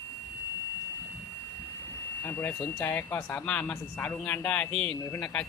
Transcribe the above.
ท่านผู้ใดสนใจก็สามารถมาศึกษาดูงานได้ที่หน่วยพัฒนาการ